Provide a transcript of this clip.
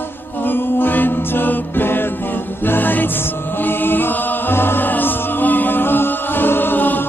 The window barely lights me as you go.